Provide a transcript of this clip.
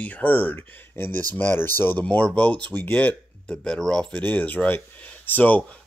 Heard in this matter. So the more votes we get, the better off it is, right? So